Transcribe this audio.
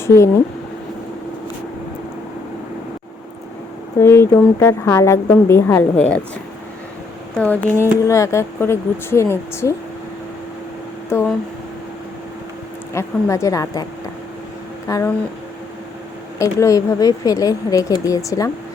গুছিয়ে নিই। তো এই রুমটার হাল একদম বেহাল হয়ে আছে। তো জিনিসগুলো এক এক করে গুছিয়ে নিচ্ছি। তো এখন বাজে রাত 1টা, কারণ এগুলো এভাবেই ফেলে রেখে দিয়েছিলাম।